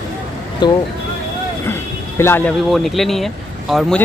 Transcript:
तो फिलहाल अभी वो निकले नहीं है और मुझे।